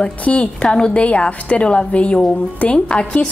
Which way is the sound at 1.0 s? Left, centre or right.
Left.